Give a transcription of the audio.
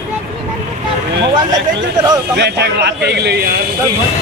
Mobile ले बेच दे रहो। बेच बात कही गेलै यार।